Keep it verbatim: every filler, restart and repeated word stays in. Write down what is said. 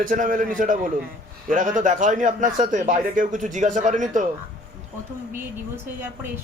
না মেলেনি সেটা বলুন। এর আগে তো দেখা হয়নি আপনার সাথে, বাইরে কেউ কিছু জিজ্ঞাসা করেনি তো? প্রথম বিয়ে ডিভোর্স হয়ে যাওয়ার পরে।